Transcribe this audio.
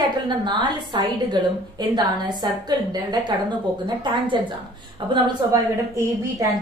നാല് സൈഡുകളും എന്താണ്? സർക്കിളിന്റെ കടന്നു പോകുന്ന ടാൻജൻസ് ആണ്. അപ്പൊ നമ്മൾ സ്വാഭാവികമായിട്ടും AB.